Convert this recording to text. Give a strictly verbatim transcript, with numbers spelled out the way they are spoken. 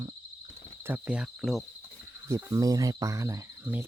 เจ้าเปียกลูก หยิบมีดให้ป้าหน่อยมีด